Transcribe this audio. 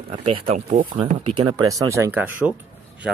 Apertar um pouco, né? Uma pequena pressão já encaixou. Já.